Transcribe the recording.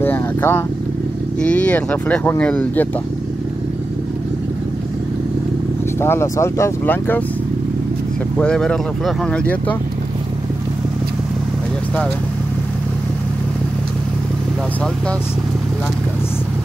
Vean acá. Y el reflejo en el Jetta. Está las altas blancas. Se puede ver el reflejo en el Jetta. Ahí está, ¿ven? Las altas blancas.